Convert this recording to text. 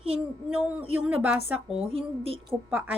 Nung yung nabasa ko, hindi ko pa